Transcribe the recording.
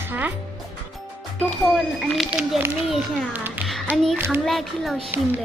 คะ ทุกคนอันนี้เป็นเยลลี่ใช่ไหมคะ อันนี้ครั้งแรกที่เราชิมเลย